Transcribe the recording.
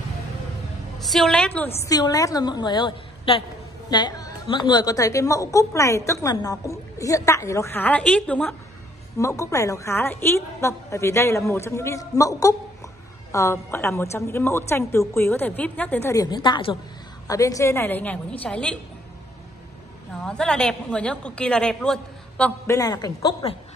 Siêu led luôn, siêu led luôn mọi người ơi. Đây, đấy, mọi người có thấy cái mẫu cúc này tức là nó cũng hiện tại thì nó khá là ít đúng không ạ? Mẫu cúc này nó khá là ít. Vâng, bởi vì đây là một trong những cái mẫu cúc gọi là một trong những cái mẫu tranh tứ quý có thể VIP nhất đến thời điểm hiện tại rồi. Ở bên trên này là hình ảnh của những trái lựu. Nó rất là đẹp mọi người nhé, cực kỳ là đẹp luôn. Vâng, bên này là cảnh cúc này.